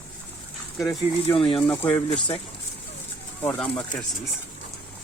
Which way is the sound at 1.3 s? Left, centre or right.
Left.